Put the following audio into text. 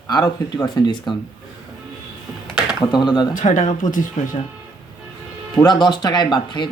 আরও 50% ডিসকাউন্ট। কত হলো দাদা? 6 টাকা 25 পয়সা। পুরা 10 টাকায় বাদ থাকে।